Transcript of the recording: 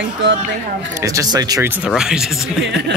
Thank God they have one. It's just so true to the ride, isn't it?